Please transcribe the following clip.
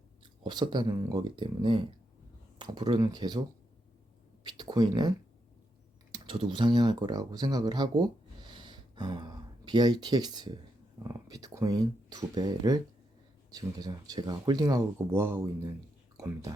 없었다는 거기 때문에 앞으로는 계속 비트코인은 저도 우상향할 거라고 생각을 하고 BITX 비트코인 2배를 지금 계속 제가 홀딩하고 있고 모아가고 있는 겁니다.